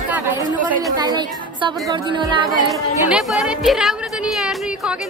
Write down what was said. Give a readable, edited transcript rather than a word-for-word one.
Viral पऱ्यो, मेरो दाइलाई support गरिदिनु होला। अब हेर्नै पऱ्यो, यति राम्रो छ नि हेर्नु। खगेन।